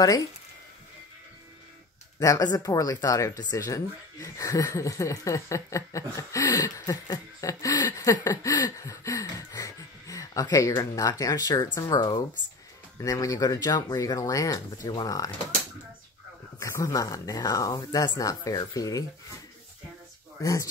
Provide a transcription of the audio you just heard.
Buddy? That was a poorly thought out decision. Okay, you're going to knock down shirts and robes. And then when you go to jump, where are you going to land with your one eye? Come on now. That's not fair, Petey. That's